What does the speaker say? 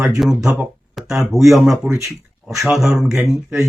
একজন অধ্যাপক, তার বই আমরা পড়েছি, অসাধারণ জ্ঞানী। তাই।